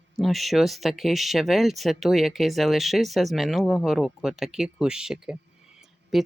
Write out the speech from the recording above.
Ну, щось такий щавель, це той, який залишився з минулого року, такі кущики.